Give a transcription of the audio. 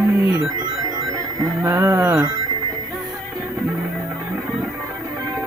Need.